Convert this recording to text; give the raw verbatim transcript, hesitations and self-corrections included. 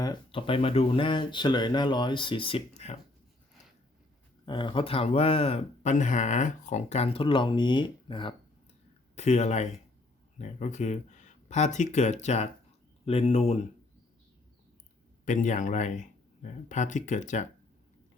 ต่อไปมาดูหน้าเฉลยหน้า ร้อยสี่สิบ ครับ เขาถามว่าปัญหาของการทดลองนี้นะครับ คืออะไร นะก็คือภาพที่เกิดจากเลนส์นูน เป็นอย่างไรนะภาพที่เกิดจาก